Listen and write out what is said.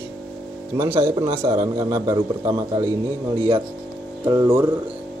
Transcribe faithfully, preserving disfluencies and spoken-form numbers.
Cuman saya penasaran karena baru pertama kali ini melihat telur.